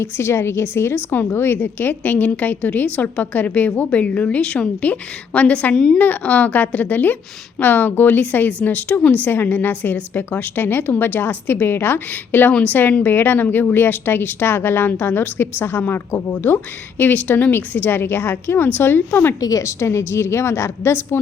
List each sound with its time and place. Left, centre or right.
0.0 s a woman's voice: left; by 5.7 s centre
5.7 s a woman's voice: centre
6.0 s a woman's voice: left
17.0 s a woman's voice: left
19.4 s a woman's voice: left